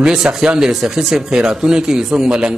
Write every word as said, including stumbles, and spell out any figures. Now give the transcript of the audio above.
لوی سخیان دی، سخي صاحب خیراتونه کوي، څوک ملنګ.